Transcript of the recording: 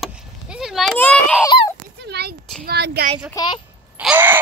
This is my vlog. This is my vlog, guys, okay?